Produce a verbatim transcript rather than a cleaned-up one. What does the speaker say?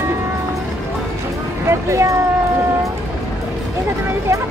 여기요. 인사 좀 해주세요.